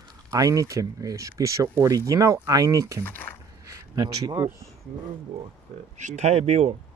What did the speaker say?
Heineken, vidiš, piše original Heineken. Znači, šta je bilo?